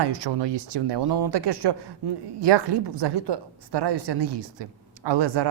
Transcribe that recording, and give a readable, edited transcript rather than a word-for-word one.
Що воно їстівне. Воно таке, що я хліб взагалі-то стараюся не їсти. Але заради